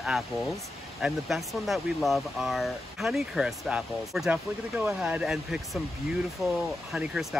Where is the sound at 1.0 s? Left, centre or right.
Centre.